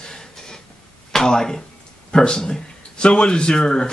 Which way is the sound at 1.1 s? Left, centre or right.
Centre.